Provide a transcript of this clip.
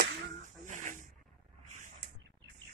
Mamamatay yan.